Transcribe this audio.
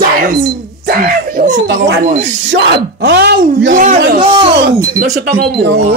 Damn! One shot! Oh, no! No shot ka mo.